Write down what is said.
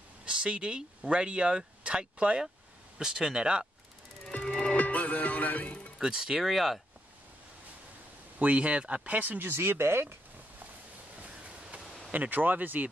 CD, radio, tape player. Let's turn that up. Good stereo. We have a passenger's airbag and a driver's airbag.